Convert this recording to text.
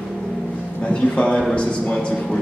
Matthew 5, verses 1 to 4.